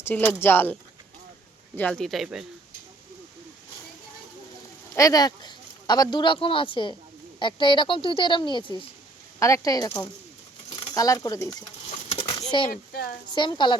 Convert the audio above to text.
স্টিলের জাল, জালতি টাইপের। এই দেখ, আবার দু রকম আছে, একটা এরকম, তুই তো এরকম নিয়েছিস, আর একটা এরকম কালার করে দিয়েছি, same same colour.